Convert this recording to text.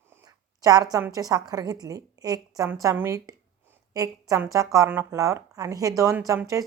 4 चमचे साखर घेतली, 1 चमचा मीठ, 1 चमचा कॉर्नफ्लॉवर आणि हे 2 चमचे.